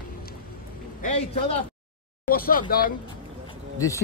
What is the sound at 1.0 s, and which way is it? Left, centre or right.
A man's voice, centre.